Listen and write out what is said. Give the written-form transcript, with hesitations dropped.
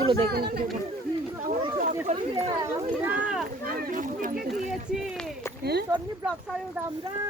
দেখুন কিরকম।